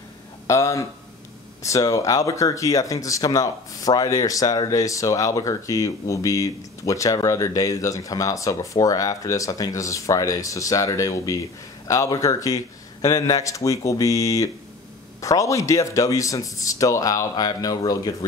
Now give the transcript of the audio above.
So Albuquerque, I think this is coming out Friday or Saturday, so Albuquerque will be whichever other day that doesn't come out. So before or after this, I think this is Friday, so Saturday will be Albuquerque. And then next week will be probably DFW since it's still out. I have no real good